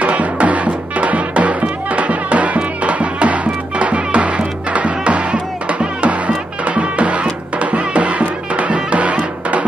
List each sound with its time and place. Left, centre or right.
0.0 s music: right